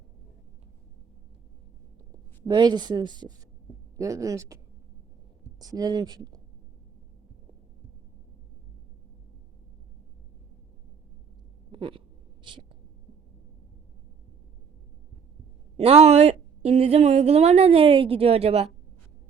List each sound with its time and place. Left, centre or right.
2.5 s speech: centre
11.7 s a sound: right
15.8 s a woman's voice: right